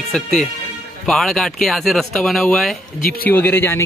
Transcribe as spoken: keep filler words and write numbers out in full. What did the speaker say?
देख सकते हैं, पहाड़ काट के यहाँ से रास्ता बना हुआ है जिप्सी वगैरह जाने।